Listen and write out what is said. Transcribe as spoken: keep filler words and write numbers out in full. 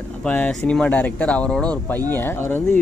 இப்போ cinema director, அவரோட ஒரு பையன். அவர் வந்து.